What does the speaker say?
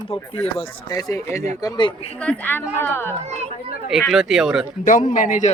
थोपती है बस, ऐसे ऐसे कर दे. Because I'm एकलौती औरत. Dumb manager.